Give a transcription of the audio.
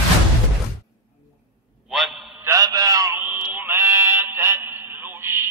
واتبعوا ما تتلو.